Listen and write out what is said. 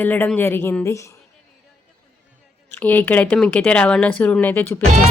వెళ్ళడం జరిగింది. ఇక్కడైతే మీకైతే రావణాసురుడిని అయితే చూపించేస్తాను.